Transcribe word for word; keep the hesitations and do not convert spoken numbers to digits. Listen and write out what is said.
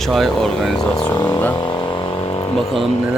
Çay organizasyonunda. Bakalım neler.